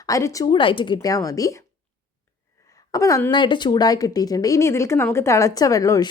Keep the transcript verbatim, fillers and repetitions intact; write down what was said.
അരി ചൂടായിട്ട് കിട്ടിയാൽ മതി. അപ്പോൾ നന്നായിട്ട് ചൂടായി കിട്ടിയിട്ടുണ്ട്. ഇനി ഇതിലേക്ക് നമുക്ക് തിളച്ച വെള്ളം ഒഴിച്ചു.